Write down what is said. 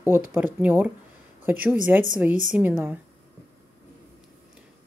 От партнер. Хочу взять свои семена.